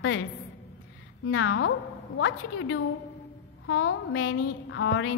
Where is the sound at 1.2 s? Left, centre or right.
Left.